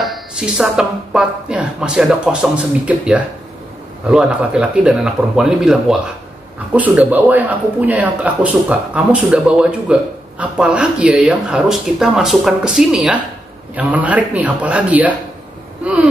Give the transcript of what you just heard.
sisa tempatnya, masih ada kosong sedikit ya. Lalu anak laki-laki dan anak perempuan ini bilang, wah, aku sudah bawa yang aku punya, yang aku suka. Kamu sudah bawa juga. Apalagi ya yang harus kita masukkan ke sini ya? Yang menarik nih, apalagi ya?